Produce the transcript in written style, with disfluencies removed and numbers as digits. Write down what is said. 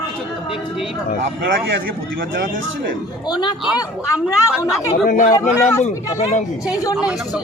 কিছু দেখছি যে এইভাবে। আপনারা কি আজকে প্রতিবাদ জানাতে এসেছিলেন? ওনাকে আমরা ওনাকে আপনার নাম বলুন, আপনার নাম কি? সেই জন্য এসেছি।